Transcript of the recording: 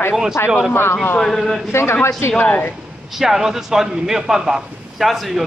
台风的气候的关系，对对对，先赶快进来。下都是酸雨，没有办法，虾子有。